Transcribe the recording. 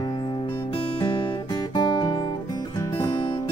(no speech)